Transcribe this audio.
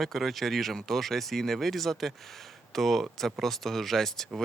Ми, коротше, ріжемо, тому що якщо її не вирізати, то це просто жесть.